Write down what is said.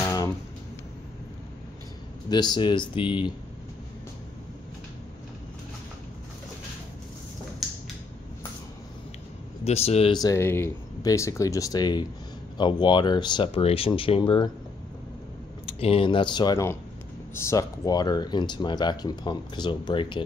This is a basically just a water separation chamber, and that's so I don't suck water into my vacuum pump because it'll break it.